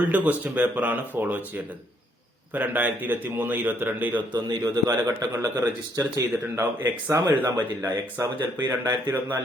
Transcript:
Old question പേപ്പറാണ് follow ചെയ്യേണ്ടത്. ഇപ്പൊ 2023, 22, 21, 20 കാലഘട്ടങ്ങളിലൊക്കെ രജിസ്റ്റർ ചെയ്തിട്ടുണ്ടാവും. എക്സാം എഴുതാൻ പറ്റില്ല. എക്സാം ചിലപ്പോൾ ഈ 2024.